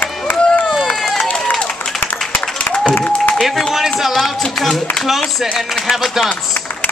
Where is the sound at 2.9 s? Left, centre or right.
Left.